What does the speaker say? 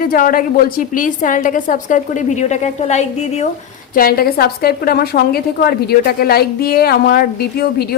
যাওয়ার আগে বলছি, প্লিজ চ্যানেলটাকে সাবস্ক্রাইব করে ভিডিওটাকে একটা লাইক দিয়ে দিও। চ্যানেলটাকে সাবস্ক্রাইব করে আমার সঙ্গে থেকো, আর ভিডিওটাকে লাইক দিয়ে আমার দ্বিতীয় ভিডিও।